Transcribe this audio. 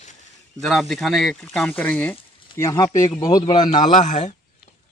ज़रा आप दिखाने का काम करेंगे कि यहाँ पे एक बहुत बड़ा नाला है।